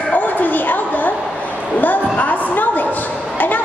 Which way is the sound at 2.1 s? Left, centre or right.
Left.